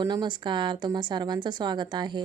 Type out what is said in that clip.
नमस्कार, तुम्हा सर्वांचं स्वागत आहे.